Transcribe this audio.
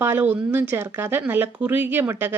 പാലോ ഒന്നും ചേർക്കാതെ നല്ല കുറുകിയ മുട്ടക്കറി.